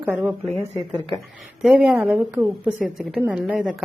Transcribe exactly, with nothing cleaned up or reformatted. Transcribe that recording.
கருவேப்பிலையும் சேர்த்துருக்கேன். தேவையான அளவுக்கு உப்பு சேர்த்துக்கிட்டு நல்லா இதை.